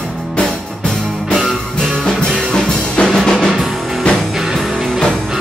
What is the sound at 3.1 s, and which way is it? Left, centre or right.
Music, centre.